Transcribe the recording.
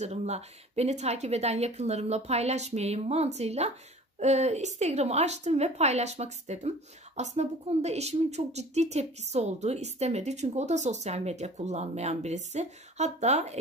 Beni takip eden yakınlarımla paylaşmayayım mantığıyla Instagram'ı açtım ve paylaşmak istedim. Aslında bu konuda eşimin çok ciddi tepkisi oldu. İstemedi çünkü o da sosyal medya kullanmayan birisi. Hatta